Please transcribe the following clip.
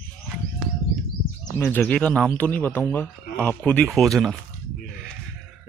मैं जगह का नाम तो नहीं बताऊंगा, आप खुद ही खोजना।